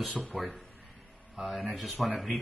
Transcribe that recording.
Support. And I just want to greet